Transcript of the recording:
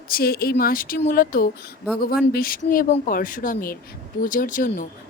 এই মাসটি মূলত ভগবান বিষ্ণু এবং পরশুরামের পুজোর জন্য।